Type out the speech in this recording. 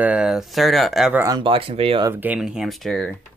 The third ever unboxing video of Gaming Hamster.